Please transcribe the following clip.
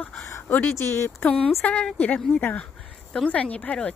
우리 집 동산이랍니다. 동산이 바로.